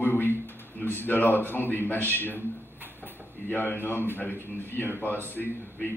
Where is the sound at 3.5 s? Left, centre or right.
Left.